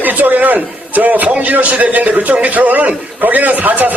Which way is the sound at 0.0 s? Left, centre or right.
Right.